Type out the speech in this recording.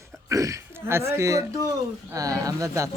আজকে আমরা যাচ্ছি।